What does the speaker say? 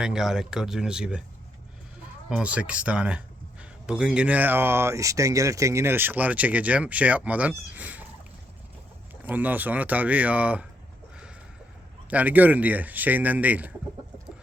Rengarenk gördüğünüz gibi. 18 tane. Bugün yine işten gelirken yine ışıkları çekeceğim şey yapmadan. Ondan sonra tabii ya yani görün diye, şeyinden değil.